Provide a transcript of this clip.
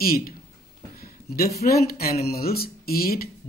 Eat. Different animals eat.